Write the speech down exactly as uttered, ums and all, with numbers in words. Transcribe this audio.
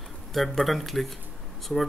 That button click. So what